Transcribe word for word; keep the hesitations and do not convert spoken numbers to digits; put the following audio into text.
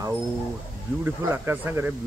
ଆଉ ବ୍ୟୁଟିଫୁଲ୍ ଆକାଶ ସାଙ୍ଗରେ।